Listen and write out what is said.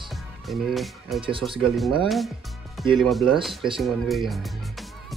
Ini LC Source 35 Y15 Racing One Way ya ini.